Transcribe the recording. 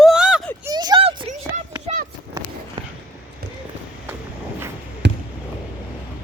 Oha! İnşaat, inşaat, inşaat.